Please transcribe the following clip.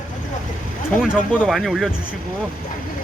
좋은 정보도 많이 올려주시고.